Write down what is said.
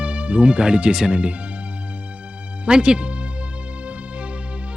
Room ఖాళీ చేశానండి. మంచిది.